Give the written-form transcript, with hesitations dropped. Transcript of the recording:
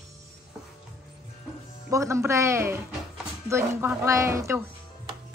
Ƀuh đăm brơi. Dua ñu kuah klei čuh.